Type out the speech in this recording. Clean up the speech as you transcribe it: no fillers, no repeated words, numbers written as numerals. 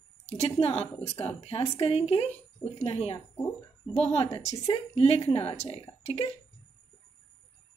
जितना आप उसका अभ्यास करेंगे उतना ही आपको बहुत अच्छे से लिखना आ जाएगा, ठीक है।